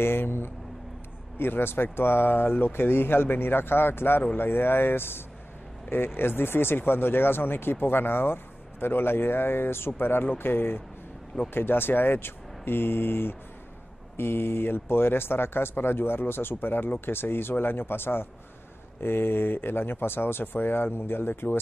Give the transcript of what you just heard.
Y respecto a lo que dije al venir acá, claro, la idea es difícil cuando llegas a un equipo ganador, pero la idea es superar lo que ya se ha hecho y el poder estar acá es para ayudarlos a superar lo que se hizo el año pasado. El año pasado se fue al Mundial de Clubes.